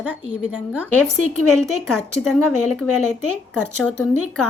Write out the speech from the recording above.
ఈ విధంగా KFCకి వెళ్తే ఖచ్చితంగా వేలకు వేలైతే ఖర్చు అవుతుంది.